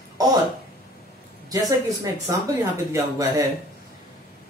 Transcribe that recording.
और जैसा कि इसमें एग्जाम्पल यहाँ पे दिया हुआ है।